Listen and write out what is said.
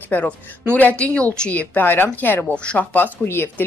Əkbərov, Nurəddin Yolçuyev, Bayram Kərimov, Şahbaz Quliyev,